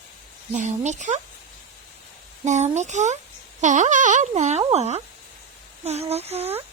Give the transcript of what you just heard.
หนาวไหมคะ หนาวไหมคะ หนาวเหรอ หนาวเหรอคะ